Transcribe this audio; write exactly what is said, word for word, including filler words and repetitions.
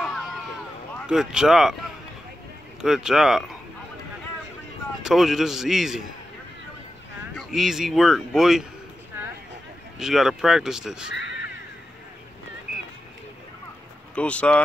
Good job. Good job. I told you this is easy. Easy work, boy. You just gotta practice this. Go side.